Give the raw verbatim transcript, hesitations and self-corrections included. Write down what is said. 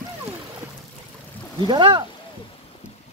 Giga na!